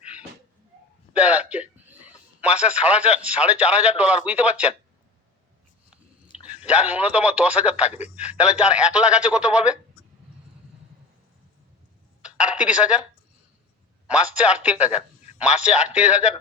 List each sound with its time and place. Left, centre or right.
1.3 s a sound: centre
2.4 s a man's voice: centre
6.7 s a man's voice: centre
7.9 s speech: left
8.4 s a man's voice: centre
12.2 s a sound: centre
14.4 s a man's voice: centre